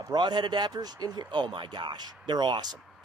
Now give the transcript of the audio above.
Broadhead adapters in here, oh my gosh, they're awesome.